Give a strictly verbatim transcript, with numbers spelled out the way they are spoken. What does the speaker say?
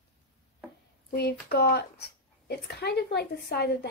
We've got, it's kind of like the size of the